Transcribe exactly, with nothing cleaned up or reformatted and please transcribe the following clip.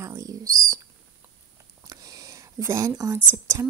Values. Then on September